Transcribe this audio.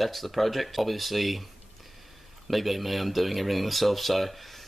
That's the project. Obviously, me being me, I'm doing everything myself, so.